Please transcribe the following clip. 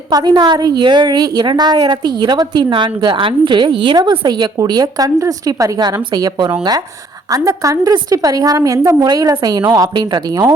16/7/2024 அன்று இரவு செய்யக்கூடிய கண்திருஷ்டி பரிகாரம் செய்ய போகிறோங்க. அந்த கண்திருஷ்டி பரிகாரம் எந்த முறையில் செய்யணும் அப்படின்றதையும்,